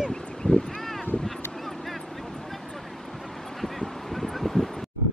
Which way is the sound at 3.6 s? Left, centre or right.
Centre.